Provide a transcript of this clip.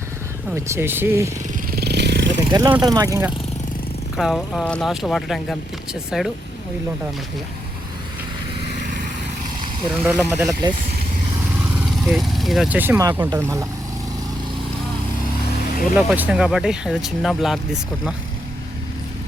వచ్చేసి దగ్గరలో ఉంటుంది మాకు. ఇంకా ఇక్కడ లాస్ట్లో వాటర్ ట్యాంక్ కనిపించే సైడు ఇల్లు ఉంటుంది అన్నమాట. ఇక ఈ రెండు రోజుల మధ్యలో ప్లేస్ ఇది వచ్చేసి మాకు ఉంటుంది. మళ్ళీ ఊర్లోకి వచ్చినాం కాబట్టి ఏదో చిన్న బ్లాక్ తీసుకుంటున్నా.